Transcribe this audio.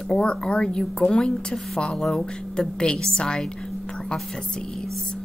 Or are you going to follow the Bayside prophecies?